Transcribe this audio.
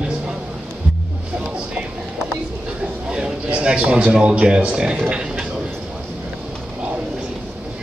This next one's an old jazz standard.